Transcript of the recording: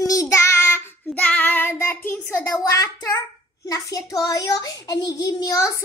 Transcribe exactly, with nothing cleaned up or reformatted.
Me the the the things for the water, nafiatoio, and he give me also.